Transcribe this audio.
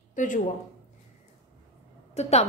તો જુઓ, તો.